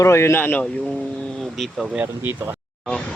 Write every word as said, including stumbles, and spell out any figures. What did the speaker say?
Pero yun na ano, yung dito, meron dito kasi. Oh.